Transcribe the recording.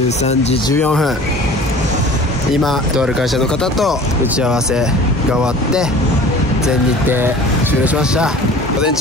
13時14分、今とある会社の方と打ち合わせが終わって全日程終了しました。午前中。